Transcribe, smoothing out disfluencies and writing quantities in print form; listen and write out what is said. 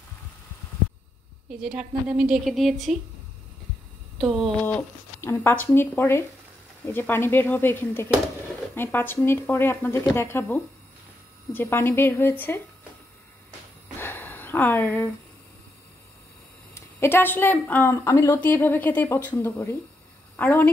এই যে ঢাকনা দিয়ে আমি ঢেকে দিয়েছি। তো আমি 5 মিনিট পরে এই যে পানি বের হবে এখান থেকে, আমি 5 মিনিট পরে আপনাদেরকে দেখাবো যে পানি বের হয়েছে। আর এটা আসলে আমি লতি এভাবে খেতেই পছন্দ করি। আরও অনেক।